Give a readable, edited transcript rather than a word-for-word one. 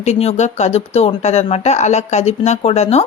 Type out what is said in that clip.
కంటిన్యూగా కదుపుతూ ఉంటారనమాట. అలా కదిపినా కూడాను.